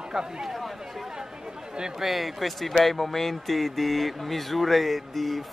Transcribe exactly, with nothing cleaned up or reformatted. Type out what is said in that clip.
Capito. Sempre questi bei momenti di misure di.